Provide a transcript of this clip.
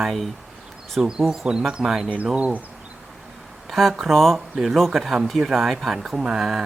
สู่ผู้คนมากมายในโลก ถ้าเคราะห์หรือโลกธรรมที่ร้ายผ่านเข้ามา